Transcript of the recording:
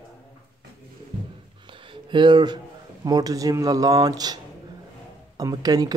Here Motozimla launch a mechanical.